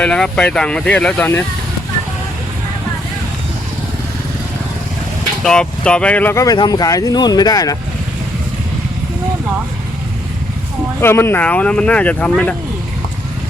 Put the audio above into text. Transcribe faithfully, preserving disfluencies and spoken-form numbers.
แล้วครับไปต่างประเทศแล้วตอนนี้ ต่อต่อไปเราก็ไปทำขายที่นู่นไม่ได้นะ ที่นู่นเหรอ เออมันหนาวนะมันน่าจะทำไม่ได้ ไม่